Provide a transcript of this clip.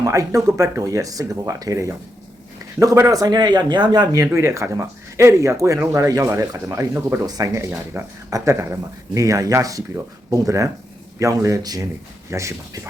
မှာအဲ့နှုတ်ကပတ်တော်ရဲ့စိတ်သဘောကအထဲထဲရောက်နှုတ်ကပတ်တော်ဆိုင်တဲ့အရာများများမြင်တွေ့တဲ့အခါကျမှအဲ့ဒီအရာကိုယ့်ရဲ့နှလုံးသားထဲရောက်လာတဲ့အခါကျမှအဲ့ဒီနှုတ်ကပတ်တော်ဆိုင်တဲ့အရာတွေကအသက်တာထဲမှာနေရာရရှိပြီးတော့ပုံသဏ္ဌာန်ပြောင်းလဲခြင်းတွေရရှိမှာဖြစ်ပါ။